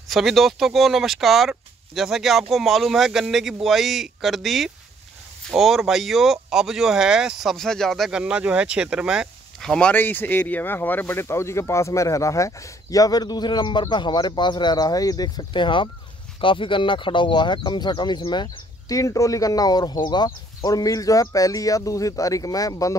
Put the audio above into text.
सभी दोस्तों को नमस्कार। जैसा कि आपको मालूम है गन्ने की बुआई कर दी और भाइयों अब जो है सबसे ज़्यादा गन्ना जो है क्षेत्र में हमारे इस एरिया में हमारे बड़े ताऊ जी के पास में रह रहा है या फिर दूसरे नंबर पर हमारे पास रह रहा है। ये देख सकते हैं आप, काफ़ी गन्ना खड़ा हुआ है। कम से कम इसमें 3 ट्रॉली गन्ना और होगा और मिल जो है पहली या दूसरी तारीख में बंद।